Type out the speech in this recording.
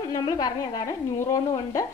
നമ്മൾ പറഞ്ഞതാണ് ന്യൂറോണും ഉണ്ട്.